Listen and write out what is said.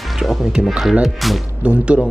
조금 이렇게 뭐 갈라 뭐 논두렁.